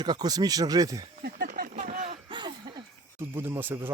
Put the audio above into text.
Космічних жити. Тут будемо себе.